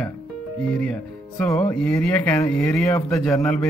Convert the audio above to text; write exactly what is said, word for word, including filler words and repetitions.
Area. So area can area of the journal.